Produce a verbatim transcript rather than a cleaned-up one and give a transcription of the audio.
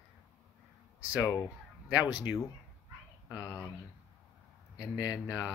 So that was new. Um, and then, uh,